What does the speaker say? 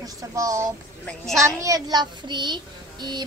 Kosztowało Za mnie dla free i